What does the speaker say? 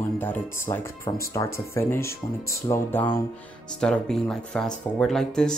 That it's like from start to finish, when it's slowed down, instead of being like fast forward like this.